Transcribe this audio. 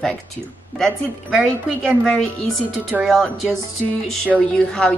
Effect 2. That's it. Very quick and very easy tutorial just to show you how